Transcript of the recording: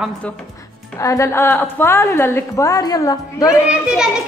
عمته للأطفال وللكبار. يلا دورك.